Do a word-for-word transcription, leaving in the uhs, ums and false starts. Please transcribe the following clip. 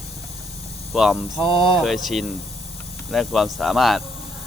ความ พอ เคยชิน และความสามารถ